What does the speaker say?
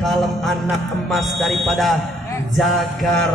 Kalem anak emas daripada Jagar.